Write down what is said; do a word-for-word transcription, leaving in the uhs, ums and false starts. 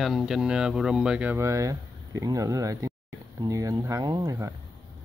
Anh trên forum bê ca vê á, chuyển ngữ lại tiếng như anh Thắng thì phải.